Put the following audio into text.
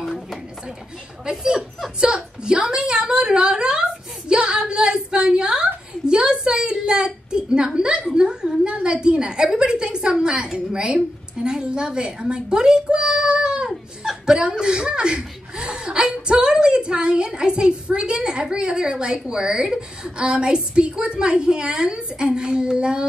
In here in a second. But see, so yo me llamo Roro, yo hablo español, yo soy Latina. No, I'm not Latina. Everybody thinks I'm Latin, right? And I love it. I'm like, Boricua! But I'm not. I'm totally Italian. I say friggin' every other like word. I speak with my hands, and I love